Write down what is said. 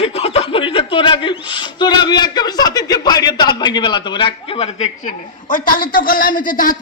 কথা কইস না, তোর আমি একেবারে সাথে দিয়ে বাইরে দাঁত ভেঙে ফেলাতে পারি একেবারে দেখছি না। ওই তাহলে তো করলাম যে দাঁত।